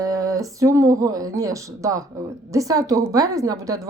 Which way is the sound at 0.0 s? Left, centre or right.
Centre.